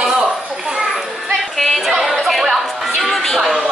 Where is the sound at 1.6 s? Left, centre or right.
Centre.